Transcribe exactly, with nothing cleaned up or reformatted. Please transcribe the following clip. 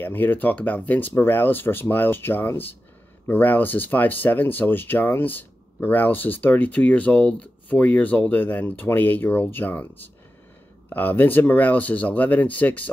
I'm here to talk about Vince Morales versus Miles Johns. Morales is five seven, so is Johns. Morales is thirty-two years old, four years older than twenty-eight-year-old Johns. Uh, Vincent Morales is eleven and six.